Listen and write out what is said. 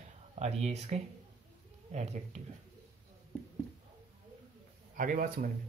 और ये इसके एडजेक्टिव है। आगे बात समझ में।